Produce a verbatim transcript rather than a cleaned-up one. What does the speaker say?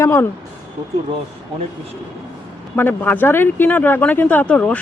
কেমন? প্রচুর রস, অনেক মিষ্টি। মানে বাজারের কিনা ড্রাগনে কিন্তু এত রস।